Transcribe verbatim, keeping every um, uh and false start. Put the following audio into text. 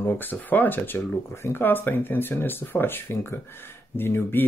Loc să faci acel lucru, fiindcă asta intenționezi să faci, fiindcă din iubire.